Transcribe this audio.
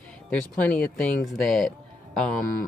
There's plenty of things that